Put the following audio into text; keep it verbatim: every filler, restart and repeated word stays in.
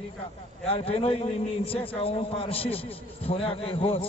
Iar pe noi ne mințea ca un parșiv, spunea că e hoț.